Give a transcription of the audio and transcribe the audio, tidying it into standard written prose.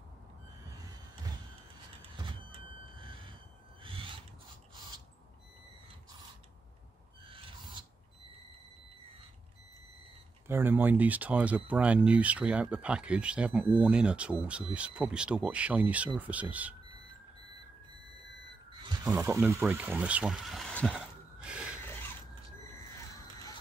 Bearing in mind these tyres are brand new straight out the package, they haven't worn in at all, so they've probably still got shiny surfaces. Oh, I've got no brake on this one.